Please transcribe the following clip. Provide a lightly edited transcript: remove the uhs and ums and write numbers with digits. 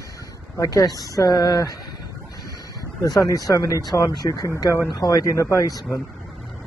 I guess there's only so many times you can go and hide in a basement.